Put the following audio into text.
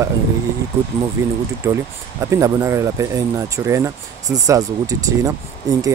I-good move yini ukuthi uDolly aphinde abonakale lapha eNaturena, since sazi ukuthi thina inkinga.